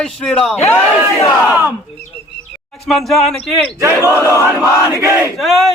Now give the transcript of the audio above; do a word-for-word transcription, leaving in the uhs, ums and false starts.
శ్రీరామ్. లక్ష్మణ్ జానకి జై బోలో హనుమాన్ కి జై.